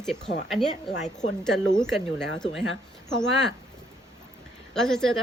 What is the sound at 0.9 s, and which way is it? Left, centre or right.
Speech, left.